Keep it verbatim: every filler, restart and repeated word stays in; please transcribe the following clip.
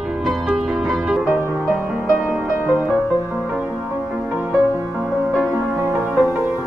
(no speech)